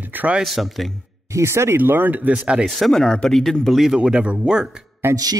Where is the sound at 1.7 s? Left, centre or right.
Right.